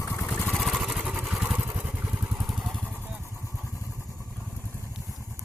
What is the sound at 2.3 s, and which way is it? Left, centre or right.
Vehicle, centre.